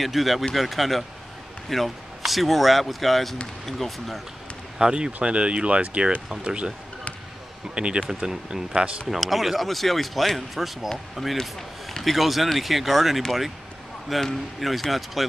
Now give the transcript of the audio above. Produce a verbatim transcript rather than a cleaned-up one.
Do that. We've got to kind of, you know, see where we're at with guys and, and go from there. How do you plan to utilize Garrett on Thursday? Any different than in past, you know, when you guys I want to see how he's playing, first of all. I mean, if, if he goes in and he can't guard anybody, then, you know, he's gonna have to play.